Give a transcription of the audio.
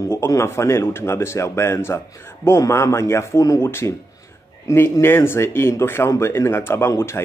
Okungafanele ukuthi ngabe siyakubenza. Bomama, ngiyafuna ukuthi nenze into mhlawumbe eningacabanga ukuthi.